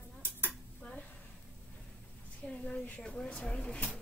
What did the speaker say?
What? Let's get an undershirt. Where's her undershirt?